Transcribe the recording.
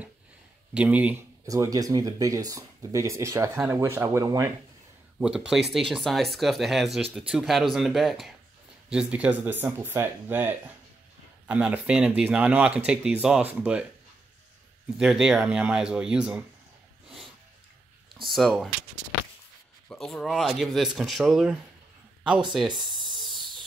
Is what gives me the biggest issue. I kind of wish I would have went with the PlayStation size SCUF that has just the two paddles in the back, just because of the simple fact that I'm not a fan of these. Now I know I can take these off, but they're there. I mean, I might as well use them. So, but overall, I give this controller, I would say a